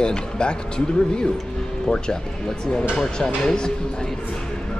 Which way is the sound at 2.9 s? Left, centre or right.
Centre.